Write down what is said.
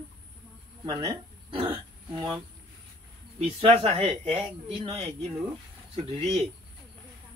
माने विश्वास आहे, एक दिन न एक दिन वो सुधरिए।